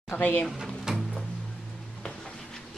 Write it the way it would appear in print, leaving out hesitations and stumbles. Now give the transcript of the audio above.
Okay, game.